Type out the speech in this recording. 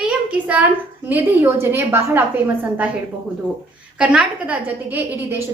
PM Kisan ನಿಧಿ ಯೋಜನೆ ಬಹಳ famous ಅಂತ ಹೇಳಬಹುದು. ಕರ್ನಾಟಕದ ಜೊತೆಗೆ ಇಡೀ ದೇಶದ.